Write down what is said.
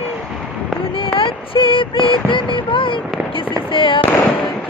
तूने अच्छी प्रीत निभाई, किसी से अब।